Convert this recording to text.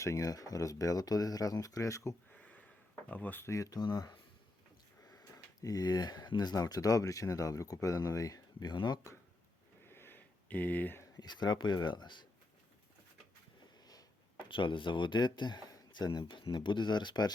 Машині розбило туди разом з кришкою. Або стоїть вона. І не знав, чи добре, чи не добре. Купили новий бігунок, і іскра появилась. Почали заводити. Це не буде зараз перший.